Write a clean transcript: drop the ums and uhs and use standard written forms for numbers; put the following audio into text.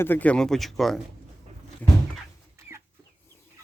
Таке, ми почекаємо.